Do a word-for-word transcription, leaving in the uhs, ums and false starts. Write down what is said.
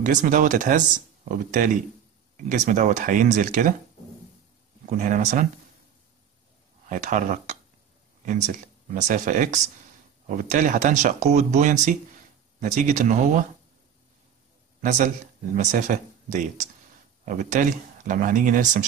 الجسم دوت اتهز، وبالتالي الجسم دوت هينزل كده، يكون هنا مثلا، هيتحرك ينزل مسافة X، وبالتالي هتنشأ قوة buoyancy نتيجة ان هو نزل المسافة ديت. وبالتالي لما هنيجي نرسم.